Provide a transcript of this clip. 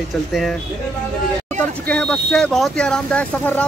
चलते हैं। उतर चुके हैं बस से, बहुत ही आरामदायक सफर रहा।